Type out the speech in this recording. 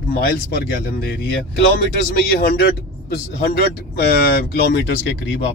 Miles per gallon दे रही है। Kilometres में ये 100 किलोमीटर्स के करीब।